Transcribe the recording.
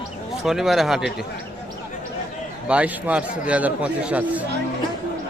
শনিবারে হাট এটি, 22 মার্চ 2025 আজ।